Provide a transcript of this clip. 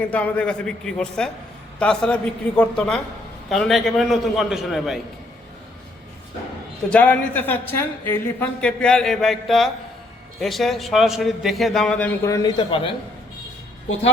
কিন্তু আমাদের কাছে বিক্রি করছে, তাছাড়া বিক্রি করতো না, কারণ একেবারে নতুন কন্ডিশনের বাইক। তো যারা নিতে চাচ্ছেন এই লিফান কেপিআর এই বাইকটা এসে সরাসরি দেখে দামাদামি করে নিতে পারেন। কোথাও।